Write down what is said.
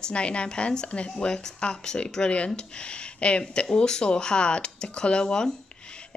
It's 99 pence and it works absolutely brilliant. They also had the colour one.